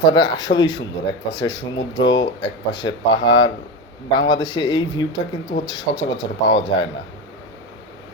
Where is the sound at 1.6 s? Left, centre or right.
Left.